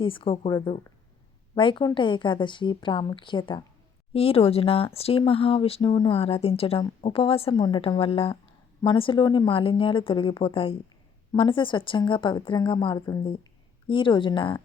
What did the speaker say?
తీసుకోకూడదు. వైకుంఠ ఏకాదశి ప్రాముఖ్యత. ఈ రోజున శ్రీ మహావిష్ణువును ఆరాధించడం, ఉపవాసం ఉండటం వల్ల మనసులోని మాలిన్యాలు తొలగిపోతాయి. మనసు స్వచ్ఛంగా, పవిత్రంగా మారుతుంది. ఈ రోజున.